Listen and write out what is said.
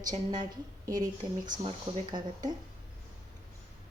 ಚೆನ್ನಾಗಿ ಈ ರೀತಿ ಮಿಕ್ಸ್ ಮಾಡ್ಕೋಬೇಕಾಗತ್ತೆ.